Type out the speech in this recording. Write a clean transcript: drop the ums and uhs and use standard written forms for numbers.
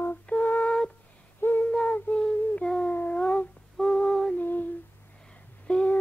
Of God in the finger of morning.